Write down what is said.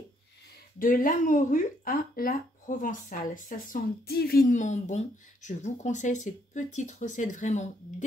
De la morue à la provençale. Ça sent divinement bon. Je vous conseille cette petite recette vraiment.